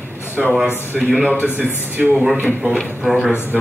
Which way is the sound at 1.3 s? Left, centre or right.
Left.